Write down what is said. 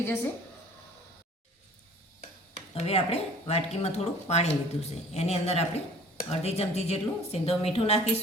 જશે. હવે આપણે વાટકીમાં થોડું પાણી લીધું છે, એની અંદર આપણે અડધી ચમચી જેટલું સિંધો મીઠું નાખીશું.